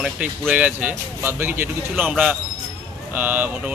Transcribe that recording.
অনেকটাই পুড়ে গেছে, বাদবাকি যেটুকু ছিল আমরা মোটামুটি।